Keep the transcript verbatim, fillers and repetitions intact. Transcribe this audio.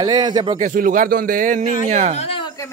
Aléjense porque su lugar donde es, niña.